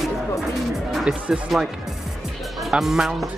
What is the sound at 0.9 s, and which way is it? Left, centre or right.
Speech, centre.